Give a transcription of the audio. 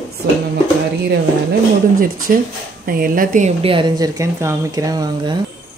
So நமக்கு அரியிற வேலை முடிஞ்சிருச்சு. நான் எல்லாத்தையும் எப்படி அரிஞ்சிருக்கேன்னு காமிக்கிறேன் வாங்க.